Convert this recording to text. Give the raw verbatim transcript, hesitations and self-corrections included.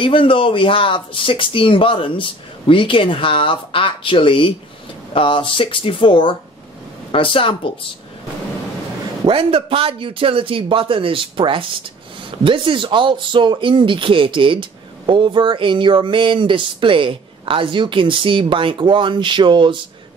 Even though we have sixteen buttons, we can have actually uh, sixty-four uh, samples. When the pad utility button is pressed, this is also indicated over in your main display. As you can see, bank one shows